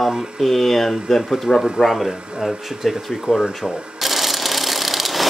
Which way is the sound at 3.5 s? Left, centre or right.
Centre.